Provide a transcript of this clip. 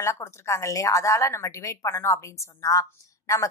எல்லாம் கொடுத்துருக்காங்க இல்லையா, அதால நம்ம டிவைட் பண்ணணும் அப்படின்னு சொன்னால் நமக்கு.